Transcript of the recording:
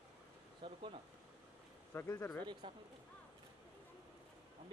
Sir रुको ना। Shakeel sir. Sir एक साथ में रुको। हम।